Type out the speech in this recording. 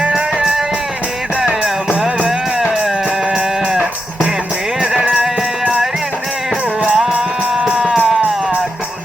இதயமவர் என் வேதனையை அறிந்திடுவார்.